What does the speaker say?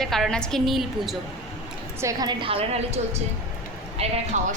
কারণ আজকে নীল পুজো। সো এখানে ঢালাঢালি চলছে আর এখানে খাওয়া।